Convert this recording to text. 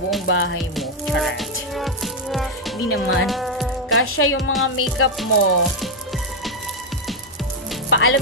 Buong bahay mo. Charot. Hindi naman. Kasya yung mga makeup mo. Paalam.